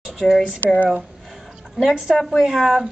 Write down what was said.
Jerry Sparrow. Next up we have